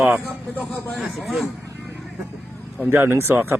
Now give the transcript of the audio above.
อก ไม่ต้องเข้าไป ความยาว1 ศอกครับ